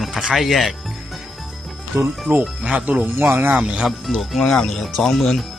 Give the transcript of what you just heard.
ขายแยก ตัวลูกนะครับ ตัวลูกงัวงามนี่ครับ ลูกงัวงามนี่ครับ 20,000